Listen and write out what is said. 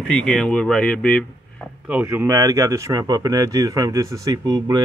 Pecanwood right here, baby. Coach, your man, got the shrimp up in that. Jesus shrimp, this is seafood blend.